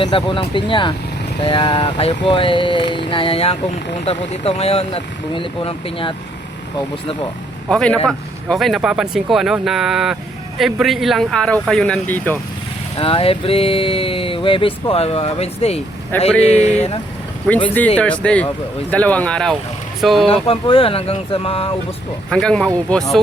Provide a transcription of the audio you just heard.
Benta po ng pinya. Kaya kayo po ay inanyayahan kong pumunta po dito ngayon at bumili po ng pinya at paubos na po. Okay, napapansin ko ano na every ilang araw kayo nandito. Every Huwebes po, Wednesday. Every Ay, ano? Wednesday, Thursday, Opo, Wednesday. Dalawang araw. So Hanggang kwan po yun, hanggang sa maubos po. Hanggang maubos. So